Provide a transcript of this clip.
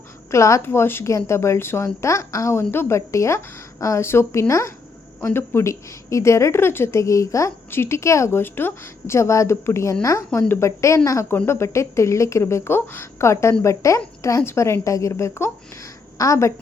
Cloth ವಾಶ್ಗೆ ಅಂತ ಬಳಸುವಂಥ ಆ ಒಂದು ಬಟ್ಟೆಯ ಸೋಪಿನ ಒಂದು ಪುಡಿ. ಇದೆರಡರ ಜೊತೆಗೆ ಈಗ ಚಿಟಿಕೆ ಆಗೋಷ್ಟು ಜವಾದು ಪುಡಿಯನ್ನು ಒಂದು ಬಟ್ಟೆಯನ್ನು ಹಾಕ್ಕೊಂಡು, ಬಟ್ಟೆ ತೆಳ್ಳಕ್ಕಿರಬೇಕು, ಕಾಟನ್ ಬಟ್ಟೆ, ಟ್ರಾನ್ಸ್ಪರೆಂಟ್ ಆಗಿರಬೇಕು. ಆ ಬಟ್ಟೆ.